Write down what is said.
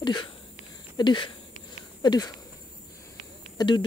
Aduh, aduh, aduh, aduh.